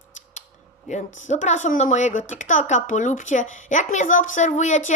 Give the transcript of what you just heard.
Więc zapraszam na mojego TikToka, polubcie. Jak mnie zaobserwujecie,